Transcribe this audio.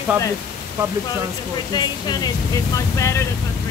Public transport is much better. The